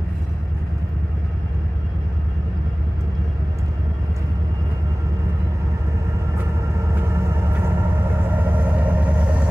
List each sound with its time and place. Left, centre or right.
8.3 s vehicle: centre